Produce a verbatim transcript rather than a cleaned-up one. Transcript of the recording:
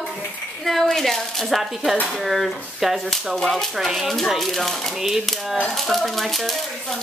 No, we don't. Is that because your guys are so well trained that you don't need uh, something like this?